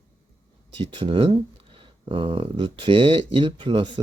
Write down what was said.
D2는 루트의 1 플러스.